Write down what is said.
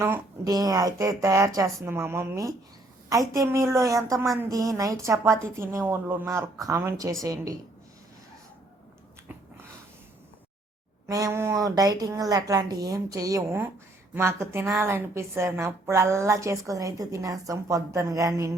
అయితే తయారు చేస్తుంది మా మమ్మీ. అయితే మీలో ఎంతమంది నైట్ చపాతీ తినే వాళ్ళు ఉన్నారు కామెంట్ చేసేయండి. మేము డైటింగ్లు అట్లాంటివి ఏం చెయ్యము. మాకు తినాలనిపిస్తున్నప్పుడల్లా చేసుకొని అయితే తినేస్తాం పొద్దున కానీ.